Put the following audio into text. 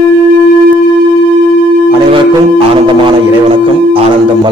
அனைவருக்கும் ஆனந்தமான இறைவணக்கம். ஆனந்தம்.